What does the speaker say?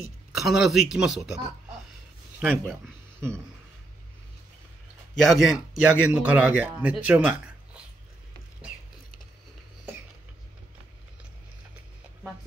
必ず行きますわ、多分。何これ。うん。ヤゲンの唐揚げ。めっちゃうまい。